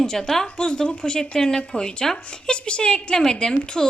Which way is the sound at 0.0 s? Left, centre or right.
Centre.